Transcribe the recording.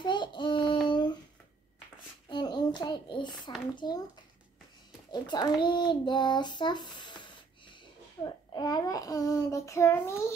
And inside is something. It's only the soft rubber and the Kuromi.